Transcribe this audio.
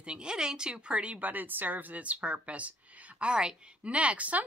It ain't too pretty, but it serves its purpose. All right, next, some